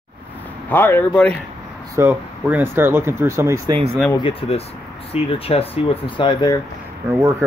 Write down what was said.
All right, everybody. So we're gonna start looking through some of these things, and then we'll get to this cedar chest, see what's inside there. We're gonna work our